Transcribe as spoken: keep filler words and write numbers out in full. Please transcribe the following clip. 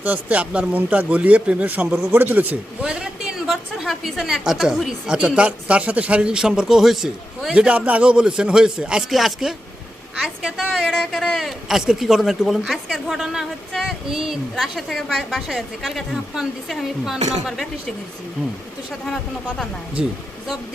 আস্তে আস্তে আপনার মনটা গলিয়ে প্রেমের সম্পর্ক করে তুলেছে। বলে তিন বছর হ্যাঁ পিছনে এক কথা আচ্ছা ঘুরিছে। আচ্ছা, তার তার সাথে শারীরিক সম্পর্ক হয়েছে, যেটা আপনি আগেও বলেছেন হয়েছে। আজকে আজকে আজকে তো এরা করে আজকের কি ঘটনা একটু বলেন তো। আজকের ঘটনা হচ্ছে ই রাজশাহী থেকে বা- বাসায় আছে, কালকে থেকে ফোন দিছে, আমি ফোন নম্বর ব্যাকলিস্টে করেছি, তোর সাথে আমার কোনো কথা নাই। জি। জব।